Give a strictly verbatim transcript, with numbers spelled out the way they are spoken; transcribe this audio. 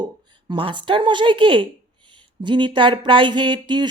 Master মশাইকে, যিনি তার প্রাইভেট।